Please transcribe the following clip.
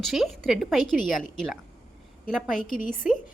Thread పైకి తీయాలి. ఇలా ఇలా పైకి తీసి.